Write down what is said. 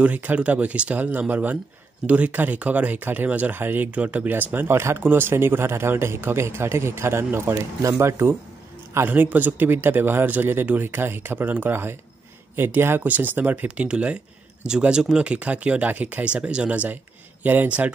দূৰ শিক্ষাৰ দুটা বৈশিষ্ট্য হ'ল, নাম্বাৰ 1, দূৰ শিক্ষাত শিক্ষক আৰু শিক্ষাৰ্থীৰ মাজত শাৰীৰিক দূৰত্ব বিৰাজমান, অৰ্থাৎ কোনো শ্ৰেণীকোঠাত সাধাৰণতে শিক্ষকে শিক্ষাৰ্থীক শিক্ষাদান নকৰে। নাম্বাৰ 2, আধুনিক প্ৰযুক্তিবিদ্যা ব্যৱহাৰৰ জৰিয়তে দূৰ শিক্ষা প্ৰদান কৰা হয়। এতিয়া আহা কুৱেশ্যনছ নাম্বাৰ 15টোলৈ। যোগাযোগমূলক শিক্ষা কিয় ডাক শিক্ষা হিচাপে জনা যায়? ইয়াৰ এনচাৰ।